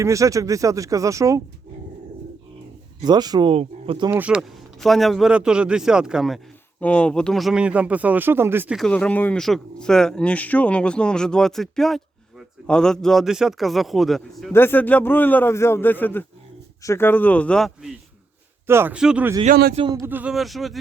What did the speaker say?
Мішечок десяточка зайшов? Зайшов. Тому що Саня бере теж десятками. О, тому що мені там писали, що там 10-кілограмовий мішок — це ніщо, ну в основному вже 25, а десятка заходить. 10 для бройлера взяв, 10 шикардос, да? Отлично. Так, все, друзі, я на цьому буду завершувати.